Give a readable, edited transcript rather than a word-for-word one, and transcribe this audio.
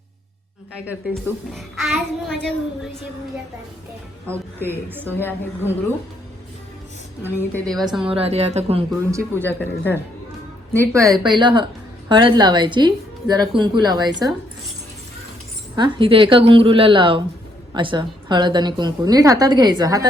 काय करतेस तू? आज मी माझ्या घुंगरूची पूजा करते. ओके, सो हे आहेत घुंगरू आणि इथे देवासमोर आर्या आता घुंगरूंची पूजा करेल. धर नीट. पहिलं हळद लावायची, जरा कुंकू लावायचं. हां, इथे एका घुंगरूला लाव असं हळद आणि कुंकू. नीट हातात घ्यायचं, हातात.